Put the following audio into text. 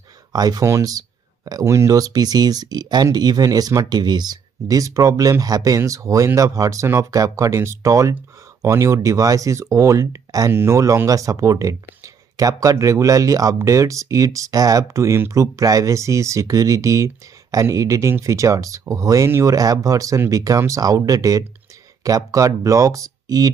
iPhones, Windows PCs, and even smart TVs. This problem happens when the version of CapCut installed on your device is old and no longer supported. CapCut regularly updates its app to improve privacy, security, and editing features. When your app version becomes outdated, CapCut blocks it.